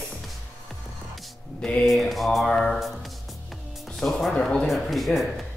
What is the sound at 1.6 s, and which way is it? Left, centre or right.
Speech, centre.